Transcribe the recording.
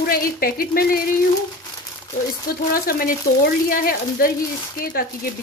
पूरा एक पैकेट में ले रही हूँ। तो इसको थोड़ा सा मैंने तोड़ लिया है अंदर ही इसके, ताकि ये।